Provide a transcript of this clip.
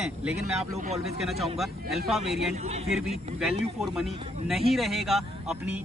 लेकिन मैं आप लोगों को ऑलवेज कहना चाहूंगा अल्फा वेरिएंट फिर भी value for money नहीं रहेगा अपनी।